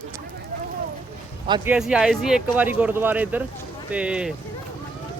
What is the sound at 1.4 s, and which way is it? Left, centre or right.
Speech, centre.